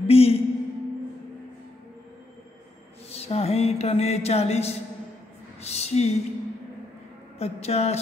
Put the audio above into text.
બી 60 અને 40, સી 50.